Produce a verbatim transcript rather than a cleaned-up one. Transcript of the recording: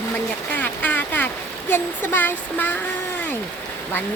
บรรยากาศอากาศเย็นสบายสบายวัน